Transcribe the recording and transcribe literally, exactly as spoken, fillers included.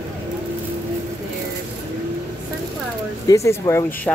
There's sunflowers. This is where we shop.